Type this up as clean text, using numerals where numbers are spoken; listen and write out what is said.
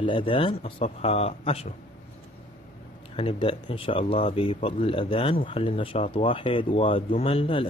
الأذان الصفحة 10. هنبدأ إن شاء الله بفضل الأذان وحل النشاط 1 وجمل.